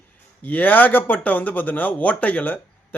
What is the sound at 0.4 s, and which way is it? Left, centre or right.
A man's voice, left.